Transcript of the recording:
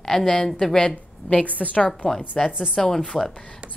And then the red makes the start points. That's the sew and flip.